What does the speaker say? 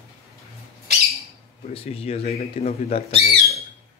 Por esses dias aí vai ter novidade também, galera.